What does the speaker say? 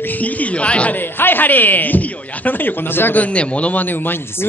いいよ。はいハリー、はいハリー。いいよ、やらないよ、こんなとこで。石田君ね、モノマネうまいんですよ。